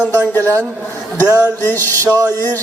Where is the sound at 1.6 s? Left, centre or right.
Left.